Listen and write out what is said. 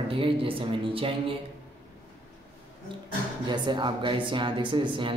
ठीक है, जैसे मैं नीचे आएंगे, जैसे आप गाइस यहाँ देख सकते हैं, यहाँ।